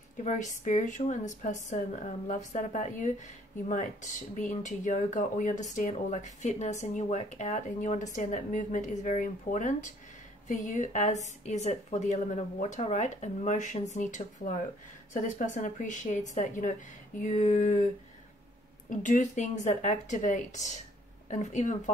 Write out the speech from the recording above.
You're very spiritual, and this person loves that about you. You might be into yoga, or you understand, or like fitness, and you work out, and you understand that movement is very important for you, as is it for the element of water, right? Emotions need to flow. So this person appreciates that you do things that activate and even